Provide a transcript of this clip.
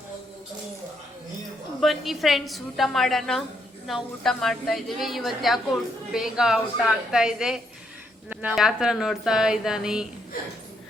ಬನ್ನಿ ಫ್ರೆಂಡ್ಸ್, ಊಟ ಮಾಡೋಣ. ನಾವು ಊಟ ಮಾಡ್ತಾ ಇದ್ದೀವಿ. ಇವತ್ತು ಯಾಕೋ ಬೇಗ ಊಟ ಆಗ್ತಾ ಇದೆ. ನಾವು ಯಾವ ಥರ ನೋಡ್ತಾ ಇದ್ದಾನೆ.